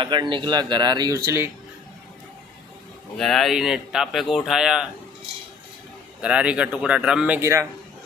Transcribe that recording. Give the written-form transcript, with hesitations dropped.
Jacket निकला, गरारी उछली, गरारी ने टापे को उठाया, गरारी का टुकड़ा ड्रम में गिरा।